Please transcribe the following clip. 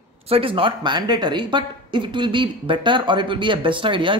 So it is not mandatory, but if it will be better or it will be a best idea.